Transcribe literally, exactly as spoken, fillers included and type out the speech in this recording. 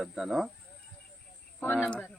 ನಾನು. Phone number.